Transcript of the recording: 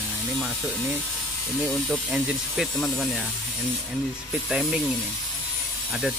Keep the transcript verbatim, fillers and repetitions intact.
Nah, ini masuk ini ini untuk engine speed teman-teman ya, engine speed timing ini. Ada.